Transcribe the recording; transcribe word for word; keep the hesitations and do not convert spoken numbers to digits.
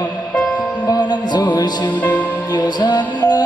Bao năm rồi chịu đựng nhiều gian.